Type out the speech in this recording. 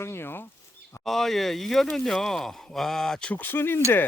아, 예, 이거는요, 와, 죽순인데.